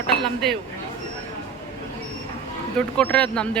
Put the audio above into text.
Hotel ನಮ್ಮದೇ. ದುಡ್ಡು ಕೊಟ್ಟರೆ ಅದು ನಮ್ಮದೇ.